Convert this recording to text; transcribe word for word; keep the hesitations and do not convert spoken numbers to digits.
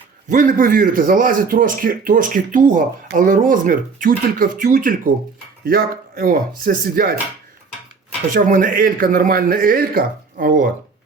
Ви не повірите, залазить трошки, трошки туго, але розмір тютелька в тютельку. Як о, все сидять. Хоча в мене елька, нормальна елька. А от.